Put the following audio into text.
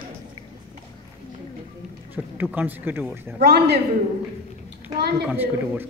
So two consecutive words there. Rendezvous. Two consecutive words.